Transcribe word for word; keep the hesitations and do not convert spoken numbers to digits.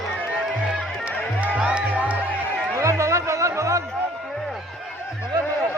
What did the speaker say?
Bangun, bangun, bangun, bangun. Bangun, bangun.